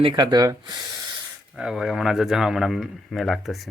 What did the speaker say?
નહીં ખાતો. હા ભાઈ, હમણાં જજો, હમણાં મેં લાગતો છે.